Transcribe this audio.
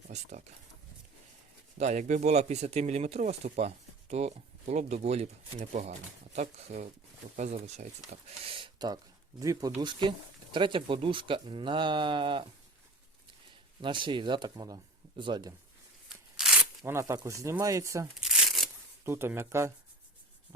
Ось так. Да, якби була 50 мм стопа, то було б доволі б непогано. А так поки залишається так. Так, дві подушки. Третя подушка на шиї, да, так можна, ззаді. Вона також знімається. Тут м'яка.